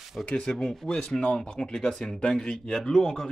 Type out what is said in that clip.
Ok, c'est bon. Wesh, mais non, par contre, les gars, c'est une dinguerie. Il y a de l'eau encore.